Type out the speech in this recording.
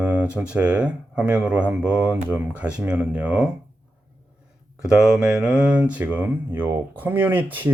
전체 화면으로 한번 좀 가시면은요. 그 다음에는 지금 요 커뮤니티.